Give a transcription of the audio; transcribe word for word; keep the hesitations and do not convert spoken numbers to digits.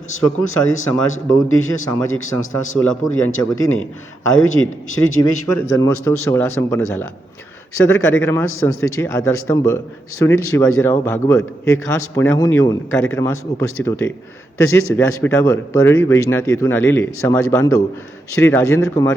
स्वकुळ साळी समाज बहुउद्देशीय सामाजिक संस्था सोलापूर यांच्या वतीने आयोजित श्री जीवेश्वर जन्मोत्सव सोहळा संपन्न झाला. सदर कार्यक्रमास संस्थेचे आधारस्तंभ सुनील शिवाजीराव भागवत हे खास पुण्याहून येऊन कार्यक्रमास उपस्थित होते. तसेच व्यासपीठावर परळी वैजनाथ येथून आलेले समाजबांधव श्री राजेंद्र कुमार.